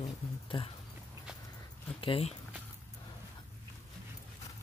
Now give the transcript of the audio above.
Entah. Oke.